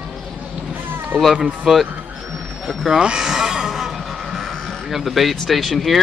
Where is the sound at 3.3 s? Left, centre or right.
Centre.